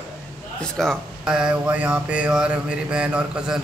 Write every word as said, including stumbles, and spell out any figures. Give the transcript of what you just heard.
इसका आया हुआ यहाँ पे, और मेरी बहन और कज़न।